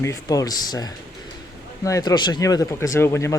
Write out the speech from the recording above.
W Polsce. Najdroższych nie będę pokazywał, bo nie ma.